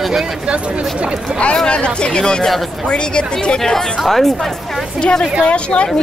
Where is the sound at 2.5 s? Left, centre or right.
Centre.